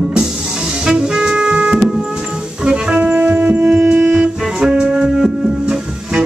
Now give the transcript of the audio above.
(no speech)